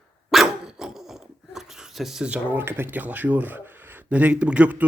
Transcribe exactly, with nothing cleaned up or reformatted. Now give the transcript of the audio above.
Sessiz canavar köpek yaklaşıyor. Nereye gitti bu Göktuğ?